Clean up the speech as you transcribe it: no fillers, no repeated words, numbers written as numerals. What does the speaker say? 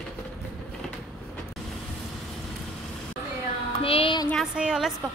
네, 안녕하세요. Let's go.